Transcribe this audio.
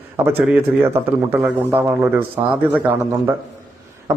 അപ്പോൾ ചെറിയ ചെറിയ തട്ടൽ മുട്ടലൊക്കെ ഉണ്ടാവാനുള്ളൊരു സാധ്യത കാണുന്നുണ്ട്.